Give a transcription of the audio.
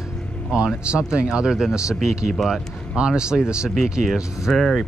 On something other than the sabiki, but honestly, the sabiki is very